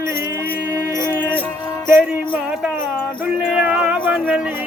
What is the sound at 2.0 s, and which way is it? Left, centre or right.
Music, centre.